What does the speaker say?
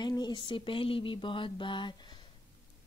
मैंने इससे पहले भी बहुत बार।